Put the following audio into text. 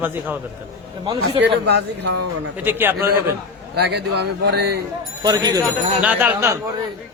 ভাজি খাওয়াবেন কেন? আজকে একটু বাজি খাওয়াবো না। এটা কি আপনারা খাবেন? রাখে দিব আমি পরে। পরে কি করবেন? না, দাঁড়ান, দাঁড়ান। পরে।